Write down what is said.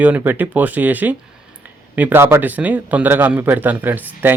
పెట్టి పోస్ట్ చేసి మీ ప్రాపర్టీస్ని తొందరగా అమ్మి పెడతాను ఫ్రెండ్స్. Thank.